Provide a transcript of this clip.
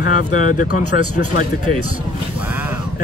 Have the contrast just like the case. Wow.